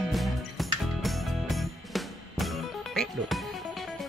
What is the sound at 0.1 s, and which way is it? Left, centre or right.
Music, centre.